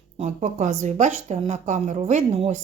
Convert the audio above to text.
От, показую, бачите, на камеру видно, ось.